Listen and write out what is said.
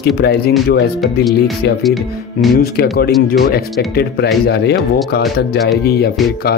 की प्राइसिंग जो as per the leaks या फिर न्यूज़ के अकॉर्डिंग जो एक्सपेक्टेड प्राइस आ रही है वो कहाँ तक जाएगी या फिर कहाँ।